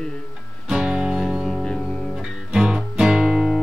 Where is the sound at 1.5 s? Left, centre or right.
Centre.